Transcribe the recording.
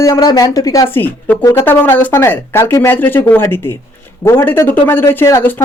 যদি আমরা ম্যান টপিকে আসি, তো কলকাতা এবং রাজস্থানের কালকে ম্যাচ রয়েছে গৌহাটিতে। গৌহাটিতে দুটো ম্যাচ রয়েছে রাজস্থান।